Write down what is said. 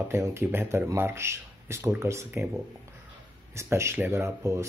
हैं कि बेहतर मार्क्स स्कोर कर सकें वो, स्पेशली अगर आप।